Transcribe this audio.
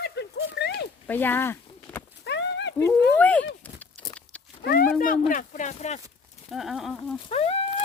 เป็นคุ้มเลย ปะยา อุ้ย เบิ่งเบิ่งเบิ่ง พุนะพุนะพุนะ เอาเอาเอาเอา